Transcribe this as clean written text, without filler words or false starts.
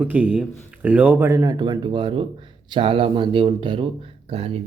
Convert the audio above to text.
లోబడినటువంటి వారు చాలామంది ఉంటారు. కానీ.